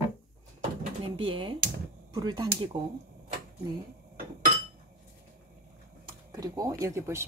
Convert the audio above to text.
냄비에 불을 당기고, 네. 그리고 여기 보시면.